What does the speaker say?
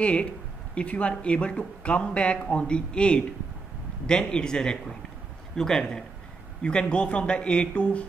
8, if you are able to come back on the 8, then it is a requint. Look at that. You can go from the 8 to